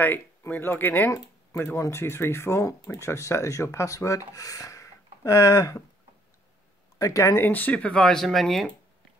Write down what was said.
Okay, we're logging in with 1234, which I've set as your password. Again, in supervisor menu,